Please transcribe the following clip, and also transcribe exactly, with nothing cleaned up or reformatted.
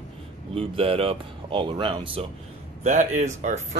Lube that up all around. So that is our first.